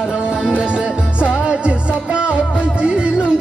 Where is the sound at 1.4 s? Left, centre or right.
Right.